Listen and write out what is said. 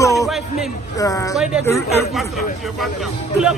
The wife name. But they do.